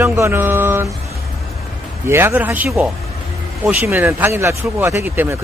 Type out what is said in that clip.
이런 거는 예약을 하시고 오시면은 당일날 출고가 되기 때문에.